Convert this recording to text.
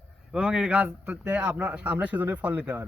এবং এই গাছটাতে আমরা সিজনে ফল নিতে পারবো।